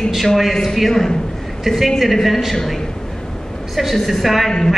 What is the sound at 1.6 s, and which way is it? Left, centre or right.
Speech, centre.